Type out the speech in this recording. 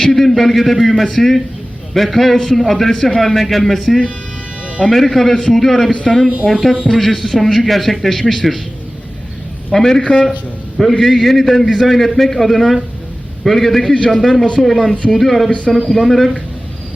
IŞİD'in bölgede büyümesi ve kaosun adresi haline gelmesi Amerika ve Suudi Arabistan'ın ortak projesi sonucu gerçekleşmiştir. Amerika bölgeyi yeniden dizayn etmek adına bölgedeki jandarması olan Suudi Arabistan'ı kullanarak